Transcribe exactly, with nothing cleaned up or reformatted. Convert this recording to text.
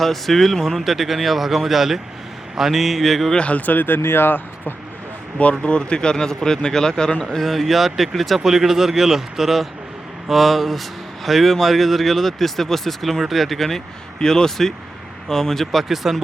Civil म्हणून त्या ठिकाणी या भागामध्ये आले आणि वेगवेगळ्या हालचाली त्यांनी या बॉर्डरवरती करण्याचा प्रयत्न केला. कारण अ, या टेकडीच्या पलीकडे जर गेलं तर हायवे मार्गे जर गेलं तर तीस ते पस्तीस किलोमीटर या ठिकाणी L O C म्हणजे पाकिस्तान.